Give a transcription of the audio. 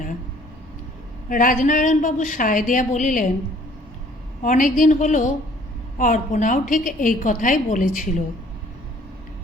না। রাজনারায়ণবাবু সায় দিয়া বলিলেন, অনেকদিন হলো অর্পণাও ঠিক এই কথাই বলেছিল।